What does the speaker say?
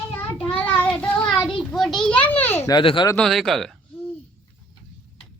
ઢાલ આવે તો આડી જ પડી જાય ને. દાદા ખરો તો સાયકલ.